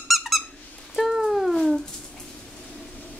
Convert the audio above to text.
と。